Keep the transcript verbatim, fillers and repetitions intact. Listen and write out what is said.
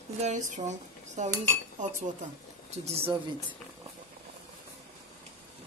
It's very strong, so I'll use hot water to dissolve it.